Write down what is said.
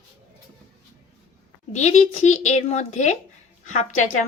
দিয়ে দিচ্ছি এর মধ্যে হাফ চা।